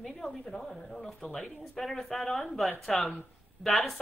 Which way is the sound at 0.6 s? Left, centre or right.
Centre.